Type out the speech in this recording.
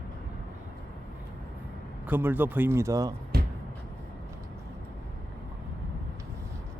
건물도 보입니다.